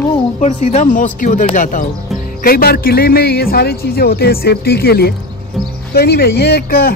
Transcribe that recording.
वो ऊपर सीधा मॉस्क की उधर जाता हो। कई बार किले में ये सारी चीज़ें होते हैं सेफ्टी के लिए। तो एनीवे ये एक।